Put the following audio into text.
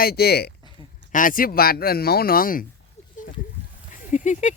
เจ้ 50 บาท นั่นเหมาหนอง